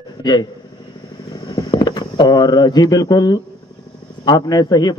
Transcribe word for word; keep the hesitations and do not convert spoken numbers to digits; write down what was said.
जय। और जी बिल्कुल आपने सही।